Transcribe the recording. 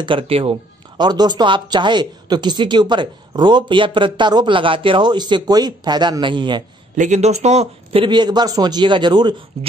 करते हो। और दोस्तों आप चाहे तो किसी के ऊपर रोप या प्रत्यारोप लगाते रहो, इससे कोई फायदा नहीं है। लेकिन दोस्तों फिर भी एक बार सोचिएगा जरूर।